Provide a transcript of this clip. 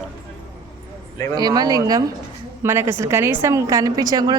యమలింగం మనకు అసలు కనీసం కనిపించడం కూడా.